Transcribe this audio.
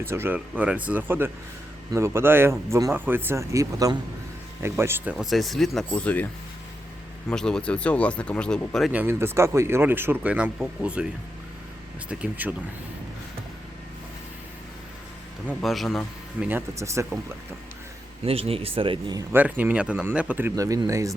Це вже рельси заходить, воно випадає, вимахується, і потім, як бачите, оцей слід на кузові. Можливо, це у цього власника, можливо, попереднього, він вискакує і ролик шуркає нам по кузові. Ось таким чудом. Тому бажано міняти це все комплектом. Нижній і середній. Верхній міняти нам не потрібно, він не.